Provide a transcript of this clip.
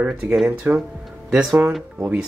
To get into. This one will be